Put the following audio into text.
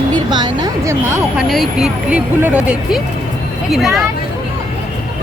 বায়না যে মা ওখানে ওই ক্লিপগুলো দেখি কিনে দাও।